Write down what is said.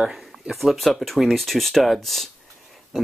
It flips up between these two studs, and